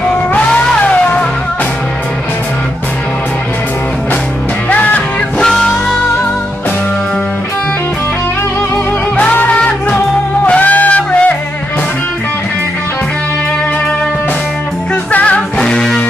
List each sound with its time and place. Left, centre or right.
0.0 s music: left
0.5 s cat: centre
4.6 s music: left
5.4 s music: centre
9.5 s music: centre
15.0 s music: left
15.6 s music: centre